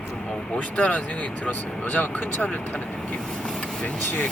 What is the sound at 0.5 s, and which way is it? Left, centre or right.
Speech, left.